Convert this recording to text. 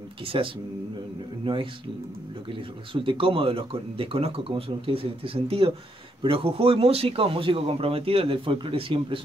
Quizás no es lo que les resulte cómodo, desconozco cómo son ustedes en este sentido, pero Jujuy músico, músico comprometido, el del folclore siempre es